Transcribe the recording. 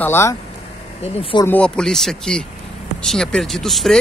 Lá, ele informou à polícia que tinha perdido os freios.